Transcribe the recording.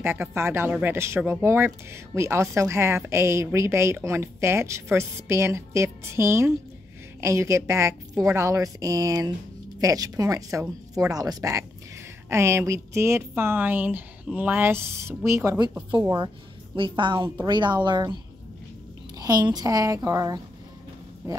Back a $5 register reward. We also have a rebate on Fetch for spend 15, and you get back $4 in Fetch points, so $4 back. And we did find last week or the week before, we found $3 hang tag, or yeah,